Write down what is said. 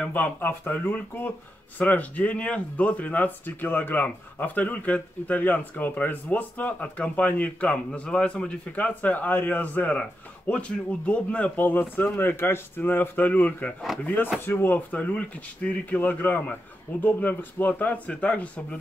Вам автолюльку с рождения до 13 килограмм. Автолюлька итальянского производства от компании CAM. Называется модификация Aria Zero. Очень удобная, полноценная, качественная автолюлька. Вес всего автолюльки 4 килограмма. Удобная в эксплуатации, также соблюдает.